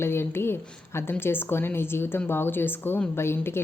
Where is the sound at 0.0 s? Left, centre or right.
Left.